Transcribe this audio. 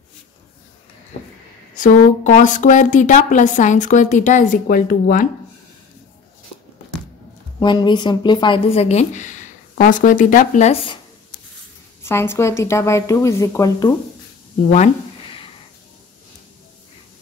So cos square theta plus sin square theta is equal to 1. When we simplify this again, cos square theta plus sin square theta by 2 is equal to 1.